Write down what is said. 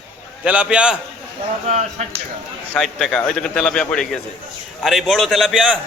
Tilapia 60 টাকা। ওই দেখেন তেলাপিয়া পড়ে গেছে। আর এই বড় তেলাপিয়া?